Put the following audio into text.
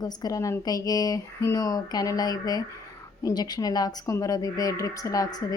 ಗೋಸ್ಕರ ನನ್ನ ಕೈಗೆ ಇನ್ನೂ ಕ್ಯಾನುಲಾ ಇದೆ, ಇಂಜೆಕ್ಷನ್ ಎಲ್ಲ ಹಾಕ್ಸ್ಕೊಂಬರೋದಿದೆ, ಡ್ರಿಪ್ಸ್ ಎಲ್ಲ ಹಾಕ್ಸೋದಿದೆ.